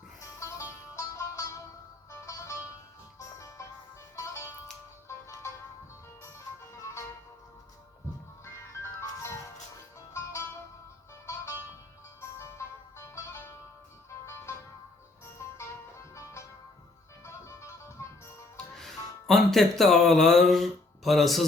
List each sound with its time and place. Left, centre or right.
0.2 s music: left
8.4 s music: left
18.8 s speech: centre